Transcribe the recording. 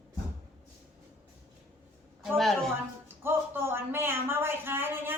โคกโตอันแม่เอามาไว้ขายนะ